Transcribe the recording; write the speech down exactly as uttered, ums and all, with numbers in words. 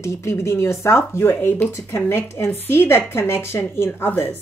Deeply within yourself, you are able to connect and see that connection in others.